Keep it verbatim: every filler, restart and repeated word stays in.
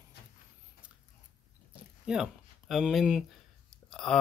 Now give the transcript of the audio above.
Yeah, I mean,